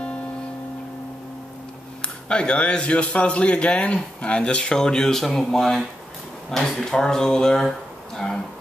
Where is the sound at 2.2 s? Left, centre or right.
Centre.